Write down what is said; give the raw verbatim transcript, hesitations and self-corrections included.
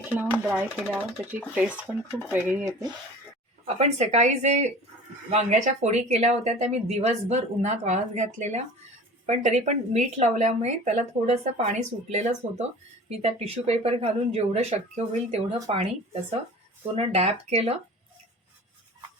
लावून ड्राय केल्यावर त्याची एक टेस्ट पण खूप वेगळी येते. आपण सकाळी जे वांग्याच्या फोडी केल्या होत्या त्या मी दिवसभर उन्हात वाळत घातलेल्या, पण तरी पण मीठ लावल्यामुळे त्याला थोडंसं पाणी सुटलेलंच होतं. मी त्या टिश्यू पेपर घालून जेवढं शक्य होईल तेवढं पाणी तसं पूर्ण डॅप केलं.